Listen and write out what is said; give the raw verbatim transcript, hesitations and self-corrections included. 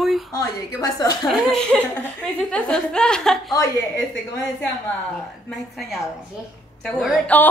Oye, ¿qué pasó? Me hiciste asustar. Oye, este, ¿cómo se llama? ¿Me has extrañado? Sí. ¿Seguro?